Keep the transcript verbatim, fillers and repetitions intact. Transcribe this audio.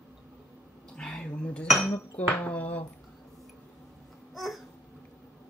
아이고, 모두 잘 먹고.